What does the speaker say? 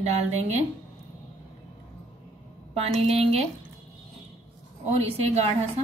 डाल देंगे। पानी लेंगे और इसे गाढ़ा सा।